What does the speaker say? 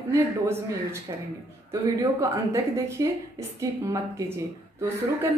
कितने डोज में यूज करेंगे। तो वीडियो को अंत तक देखिए, स्किप मत कीजिए। तो शुरू करने।